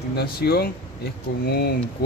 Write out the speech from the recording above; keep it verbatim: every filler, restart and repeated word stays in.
Continuación es con un